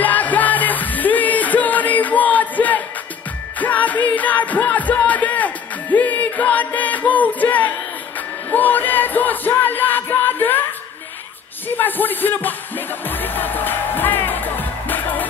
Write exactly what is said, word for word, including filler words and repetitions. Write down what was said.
나가는 니들이 원해. 감히 날 파전해. 이건 내 무대. 뭐래도 잘 나가네. 씨발 소리 질러봐. 내가 머리 뻗어. 내가.